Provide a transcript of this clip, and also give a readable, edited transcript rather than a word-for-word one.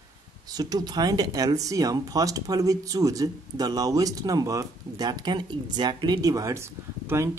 So to find LCM, first of all we choose the lowest number that can exactly divide 20.